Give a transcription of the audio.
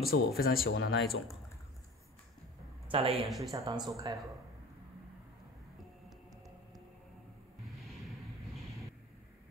不是我非常喜欢的那一种。再来演示一下单手开合。